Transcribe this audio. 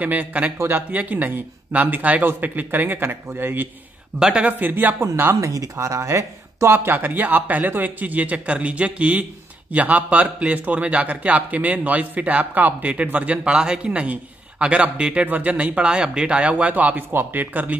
में कनेक्ट हो जाती है कि नहीं। नाम दिखाएगा, उस पर क्लिक करेंगे, कनेक्ट हो जाएगी। बट अगर फिर भी आपको नाम नहीं दिखा रहा है तो आप क्या करिए, आप पहले तो एक चीज ये चेक कर लीजिए कि यहां पर प्ले स्टोर में जाकर के आपके में noise fit app का अपडेटेड वर्जन पड़ा है कि नहीं। अगर अपडेटेड वर्जन नहीं पड़ा है, अपडेट आया हुआ है, तो आप इसको अपडेट कर लीजिए।